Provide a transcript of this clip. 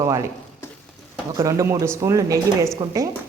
ఒక 2-3 స్పూన్లు నెయ్యి వేసుకుంటే.